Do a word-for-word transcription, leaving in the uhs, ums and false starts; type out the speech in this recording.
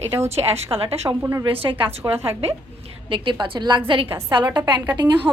এটা হচ্ছে অ্যাশ কালারটা, সম্পূর্ণ ড্রেসটাই কাজ করা থাকবে, দেখতে পাচ্ছেন লাক্সারি কাজ। সালোয়ারটা প্যান্ট কাটিংয়ে।